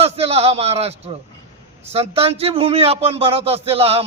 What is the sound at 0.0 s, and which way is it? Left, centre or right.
A man's voice, right.